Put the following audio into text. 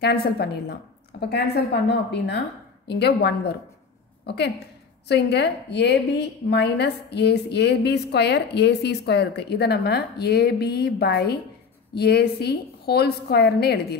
Cancel பண்ணிடலாம். அப்போ cancel பண்ணோம் அப்படின்னா இங்கே 1 வரும். ஓகே, ஸோ இங்கே AB minus AC, AB square AC square இருக்குது. இதை நம்ம AB by AC whole ஸ்கொயர்னு எழுதிடலாம்.